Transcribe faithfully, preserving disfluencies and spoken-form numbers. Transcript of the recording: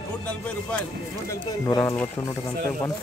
నూట నలభై రూపాయలు, నూట నలభై. నూರ ನಲ್ವತ್ತು, ನೂರ ನಲವತ್ತು, ಒನ್.